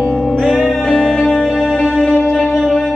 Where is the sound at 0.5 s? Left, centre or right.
Centre.